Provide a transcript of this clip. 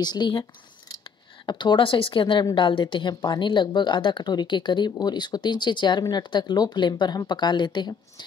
Piece ली है। अब थोड़ा सा इसके अंदर हम डाल देते हैं पानी, लगभग आधा कटोरी के करीब, और इसको 3 से 4 मिनट तक लो फ्लेम पर हम पका लेते हैं।